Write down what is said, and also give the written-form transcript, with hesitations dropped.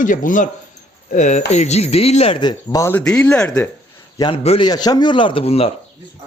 Önce bunlar evcil değillerdi, bağlı değillerdi. Yani böyle yaşamıyorlardı bunlar.